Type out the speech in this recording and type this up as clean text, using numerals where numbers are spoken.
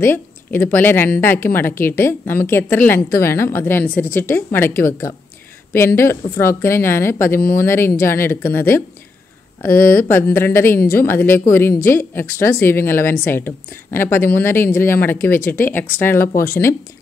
ഇതുപോലെ രണ്ടാക്കി മടക്കിയിട്ട് നമുക്ക് എത്ര ലെങ്ത്ത് വേണം അതിനനുസരിച്ചിട്ട് മടക്കി വെക്കാം. അപ്പോൾ എന്റെ ഫ്രോക്കിന് ഞാൻ 13.5 ഇഞ്ചാണ് എടുക്കുന്നത്. അത് 12.5 ഇഞ്ചും അതിലേക്ക് 1 inch extra sewing allowance ആയിട്ടും. അങ്ങനെ 13.5 ഇഞ്ചിൽ ഞാൻ മടക്കി വെച്ചിട്ട് എക്സ്ട്രാ ഉള്ള പോർഷന്